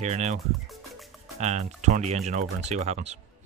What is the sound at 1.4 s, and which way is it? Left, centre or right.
Speech, right.